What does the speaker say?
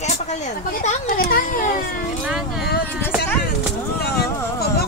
Apa kalian? Pakai tangan. Pakai tangan. Cuci tangan. Cuci tangan.